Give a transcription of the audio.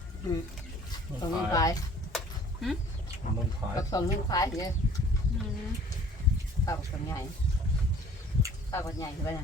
อืม สองเงินไป มันพาย กับสองเงินควายเนี่ย อืม ปากกับใหญ่ ปากกับใหญ่ใช่ไหมนะ